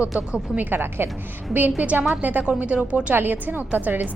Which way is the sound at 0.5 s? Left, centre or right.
Right.